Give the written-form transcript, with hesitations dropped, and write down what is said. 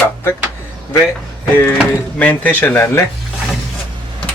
Attık ve menteşelerle.